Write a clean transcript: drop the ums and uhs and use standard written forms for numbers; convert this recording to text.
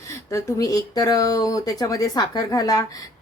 तर तुम्ही एकतर त्याच्यामध्ये साखर घाला.